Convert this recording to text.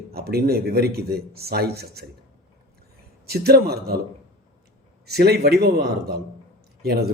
அப்படின்னு விவரிக்குது சாய் சத்சரிதம். சித்திரமாக இருந்தாலும் சிலை வடிவமாக இருந்தாலும் எனது